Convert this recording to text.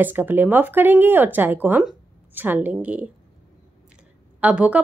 इसका flame of करेंगे और चाय को हम छान लेंगे। अब होगा।